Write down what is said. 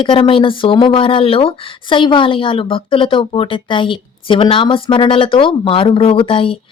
కరమైన సోమవారాల్లో శైవాలయాలు భక్తులతో పోటెత్తాయి. శివనామ స్మరణలతో మారుమ్రోగుతాయి.